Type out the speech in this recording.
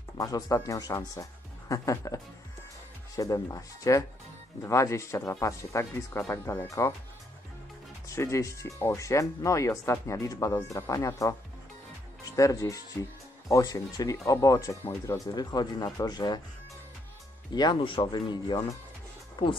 Masz ostatnią szansę. 17, 22, patrzcie, tak blisko, a tak daleko. 38, no i ostatnia liczba do zdrapania to 48, czyli oboczek, moi drodzy. Wychodzi na to, że Januszowy milion pusty.